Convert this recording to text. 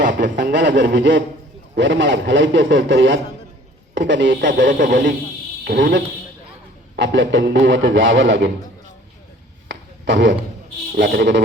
आपल्या संघाला जर विजय वरमाळा घालायची असेल तर या ठिकाणी एका गड्याचा बली घेऊनच आपल्या तंबूमध्ये जावं लागेल. पाहूया लातरीकडे.